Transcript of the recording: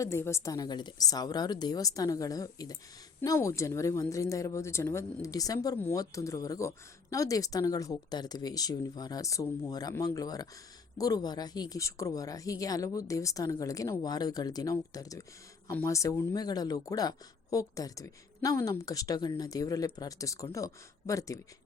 ದೇವಸ್ಥಾನಗಳಿದೆ, ಸಾವಿರಾರು ದೇವಸ್ಥಾನಗಳು ಇದೆ. ನಾವು ಜನವರಿ 1ರಿಂದ ಇರ್ಬೋದು, ಡಿಸೆಂಬರ್ 31ರವರೆಗೂ ನಾವು ದೇವಸ್ಥಾನಗಳು ಹೋಗ್ತಾ ಇರ್ತೀವಿ. ಶನಿವಾರ, ಸೋಮವಾರ, ಮಂಗಳವಾರ, ಗುರುವಾರ, ಹೀಗೆ ಶುಕ್ರವಾರ, ಹೀಗೆ ಹಲವು ದೇವಸ್ಥಾನಗಳಿಗೆ ನಾವು ವಾರಗಳ ದಿನ ಹೋಗ್ತಾ ಇರ್ತೀವಿ. ಅಮಾವಾಸ್ಯೆ ಹುಣ್ಣಿಮೆಗಳಲ್ಲೂ ಕೂಡ ಹೋಗ್ತಾ ಇರ್ತೀವಿ. ನಾವು ನಮ್ಮ ಕಷ್ಟಗಳನ್ನ ದೇವರಲ್ಲೇ ಪ್ರಾರ್ಥಿಸ್ಕೊಂಡು ಬರ್ತೀವಿ.